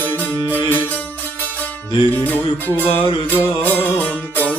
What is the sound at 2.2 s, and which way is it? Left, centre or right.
Music, left.